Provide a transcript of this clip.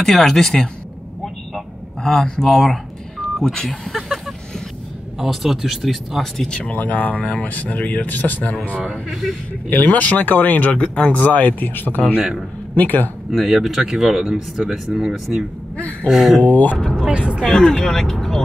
Ti radiš, di si ti? Kući sam. Aha, dobro. Kući. A ostalo ti još 300, a stićemo lagano, nemoj se nervirati, šta si nervozan? Jel imaš onaj kao range anxiety, što kažeš? Nema. Nikad? Ne, ja bi čak i volao da mi se to desi, da mogu da snimim. O. Imam neki.